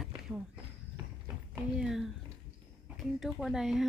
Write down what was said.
Cái kiến trúc ở đây ha.